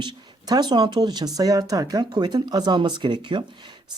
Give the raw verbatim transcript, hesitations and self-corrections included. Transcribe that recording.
Ters orantı olduğu için sayı artarken kuvvetin azalması gerekiyor.